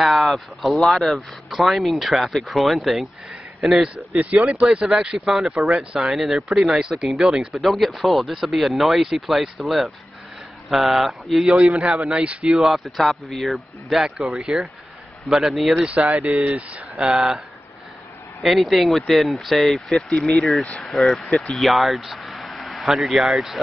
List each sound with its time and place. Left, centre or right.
0.0 s speech: centre
4.4 s speech: centre
12.4 s speech: centre
16.3 s speech: right
18.4 s speech: centre